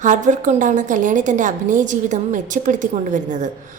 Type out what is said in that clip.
Hard work കൊണ്ടാണ് കല്യാണി തന്റെ അഭിനയ ജീവിതം മെച്ചപ്പെടുത്തിക്കൊണ്ടുവരുന്നത്.